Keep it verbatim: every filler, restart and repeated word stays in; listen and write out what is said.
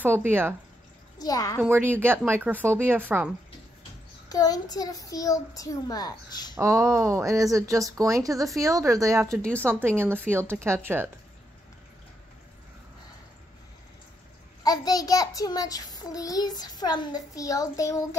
Phobia. Yeah. And where do you get microphobia from? Going to the field too much. Oh, and is it just going to the field, or they have to do something in the field to catch it? If they get too much fleas from the field, they will get